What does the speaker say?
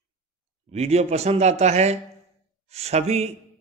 Video पसंद आता है सभी।